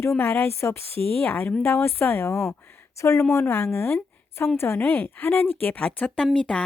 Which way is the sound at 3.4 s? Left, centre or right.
Left.